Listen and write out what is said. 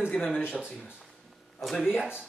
איז געווען ווען נישט אצילות. אזוי ווי יעצט.